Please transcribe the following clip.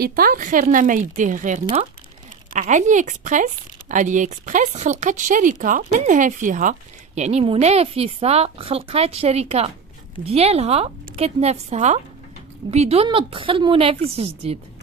إطار خيرنا ما يديه غيرنا، AliExpress خلقت شركة منها فيها، يعني منافسه خلقات شركة ديالها كتنافسها بدون ما تدخل منافس جديد.